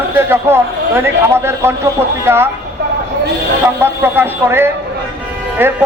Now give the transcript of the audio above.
যখন দৈনিক আমাদের কণ্ঠ পত্রিকা সংবাদ প্রকাশ করে, এরপর।